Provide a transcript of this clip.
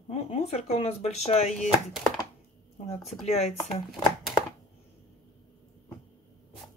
Мусорка у нас большая ездит. Она цепляется.